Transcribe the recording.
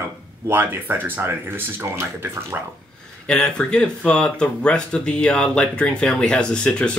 Why the ephedrine's not in here. This is going like a different route. And I forget if the rest of the Lipodrene family has a citrus